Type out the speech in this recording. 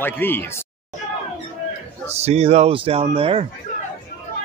Like these. See those down there?